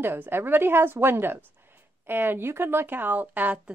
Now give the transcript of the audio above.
Everybody has windows. And you can look out at the